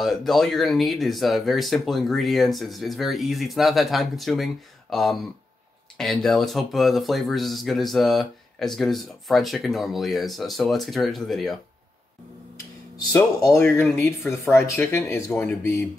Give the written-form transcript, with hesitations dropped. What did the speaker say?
All you're going to need is very simple ingredients. It's very easy. It's not that time consuming. And let's hope the flavor is as good as fried chicken normally is. So let's get right into the video. So all you're going to need for the fried chicken is going to be